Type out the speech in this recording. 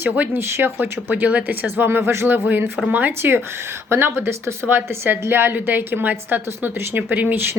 Сьогодні ще хочу поділитися з вами важливою інформацією. Вона буде стосуватися для людей, які мають статус внутрішньо переміщених.